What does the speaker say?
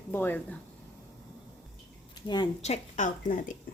Boiled. Yan, check out natin.